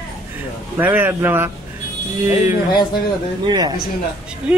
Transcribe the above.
नायबाय थादों नामा? नैबे।